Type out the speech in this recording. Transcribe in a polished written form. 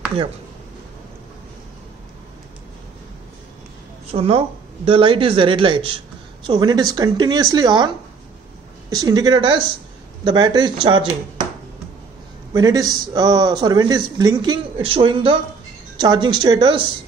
Yeah. So now the light is the red light. So when it is continuously on, it's indicated as the battery is charging. When it is when it is blinking, it's showing the charging status.